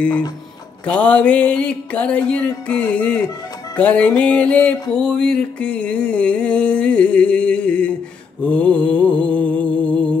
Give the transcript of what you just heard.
காவேரி கரை இருக்கு, கரை மேலே பூவிருக்கு. ஓ.